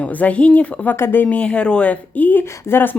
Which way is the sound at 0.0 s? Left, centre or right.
Left.